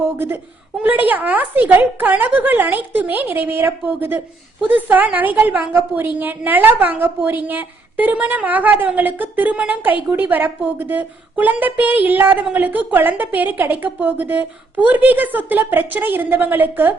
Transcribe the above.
போகுது. உங்களுடைய ஆசைகள், கனவுகள் அனைத்துமே நிறைவேற போகுது. புதுசா நகைகள் வாங்க போறீங்க, நிலம் வாங்க போறீங்க. திருமணம் ஆகாதவங்களுக்கு திருமணம் கைகூடி வரப்போகுது. குழந்தை பேர் இல்லாதவங்களுக்கு குழந்தை பேரு கிடைக்க போகுது. பூர்வீக சொத்துல பிரச்சனை இருந்தவங்களுக்கு